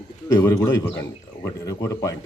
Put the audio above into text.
ఎవరు కూడా ఇవ్వకండి. ఒకటి పాయింట్.